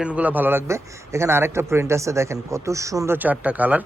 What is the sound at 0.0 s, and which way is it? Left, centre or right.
A man's voice, centre.